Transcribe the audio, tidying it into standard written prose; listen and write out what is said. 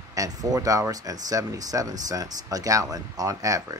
and $4.77 a gallon on average.